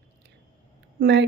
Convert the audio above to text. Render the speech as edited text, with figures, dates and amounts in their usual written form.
मैं।